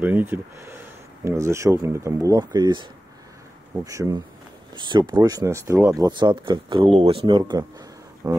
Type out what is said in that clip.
Защелкнули, там булавка есть. В общем, все прочное. Стрела двадцатка, крыло восьмерка.